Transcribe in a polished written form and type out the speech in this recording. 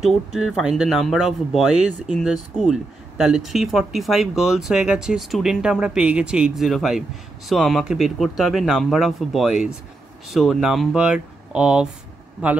Total, find the number of boys in the school. তাহলে 345 girls হয়ে গেছে, student আমরা পেয়ে গেছি 805। সো আমাকে বের করতে হবে number of boys. So number of, ভালো।